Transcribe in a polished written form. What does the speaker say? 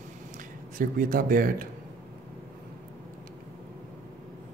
Circuito aberto.